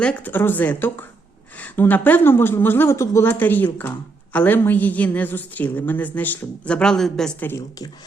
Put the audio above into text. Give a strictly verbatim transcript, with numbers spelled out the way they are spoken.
Розеток. Ну, напевно, можливо, тут була тарілка, але ми її не зустріли, ми не знайшли. Забрали без тарілки.